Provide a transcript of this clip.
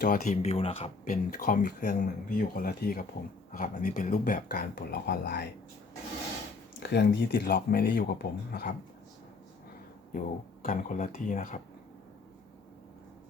จอ TeamViewer นะครับ เป็นคอมอีกเครื่องหนึ่งที่อยู่คนละที่กับผมนะครับ อันนี้เป็นรูปแบบการปลดล็อกออนไลน์ เครื่องที่ติดล็อกไม่ได้อยู่กับผมนะครับ อยู่กันคนละที่นะครับ